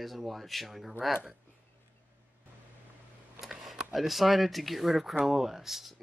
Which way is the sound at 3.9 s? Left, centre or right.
Centre.